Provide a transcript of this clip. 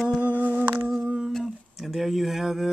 And there you have it.